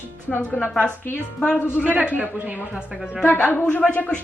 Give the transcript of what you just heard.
tnąc go na paski. Jest bardzo dużo takich. Ściereczkę później można z tego zrobić. Tak, albo używać jakoś.